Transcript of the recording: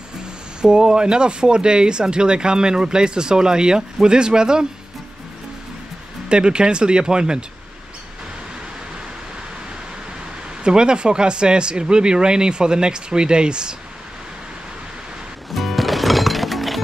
For another 4 days until they come and replace the solar here. With this weather, they will cancel the appointment. The weather forecast says it will be raining for the next 3 days.